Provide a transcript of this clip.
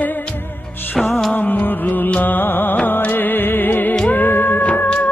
शाम रुलाए।